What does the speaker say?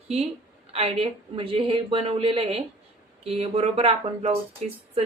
ही idea म्हणजे हे बनवलेलं आहे की बरोबर आपण ब्लाऊज पीसचं.